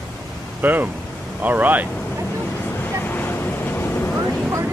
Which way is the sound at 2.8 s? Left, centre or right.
Left.